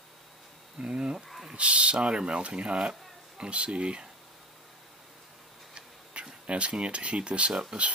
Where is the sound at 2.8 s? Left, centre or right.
Right.